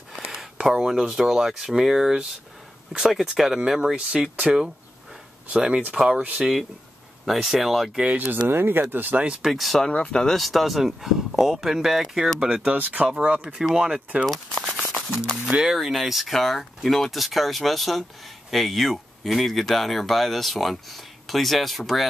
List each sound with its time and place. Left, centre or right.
0.3 s speech: centre; by 6.5 s right
7.2 s speech: centre
8.5 s speech: right
9.4 s speech: centre
9.8 s speech: centre
10.3 s speech: centre
12.7 s speech: right
14.2 s speech: centre
15.2 s speech: centre